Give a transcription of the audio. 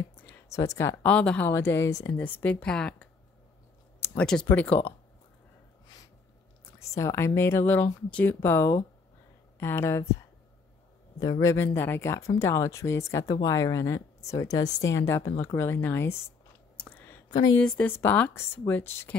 So it's got all the holidays in this big pack, which is pretty cool. So I made a little jute bow out of the ribbon that I got from Dollar Tree. It's got the wire in it, so it does stand up and look really nice. I'm going to use this box, which came